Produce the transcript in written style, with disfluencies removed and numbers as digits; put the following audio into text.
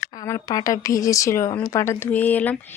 আমার পাটা ভিজেছিল, আমি পাটা ধুয়ে এলাম।